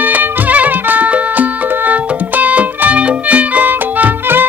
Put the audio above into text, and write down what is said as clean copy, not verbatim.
(no speech)